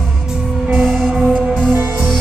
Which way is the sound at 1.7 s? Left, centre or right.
Right.